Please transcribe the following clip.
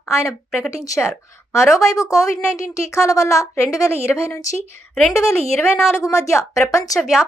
ఆయన ప్రకటించారు. మరోవైపు కోవిడ్-19 టీకాల వల్ల 2020 నుంచి 2024 మధ్య ప్రపంచవ్యాప్తంగా.